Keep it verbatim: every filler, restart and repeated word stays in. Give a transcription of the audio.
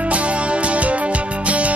(no speech)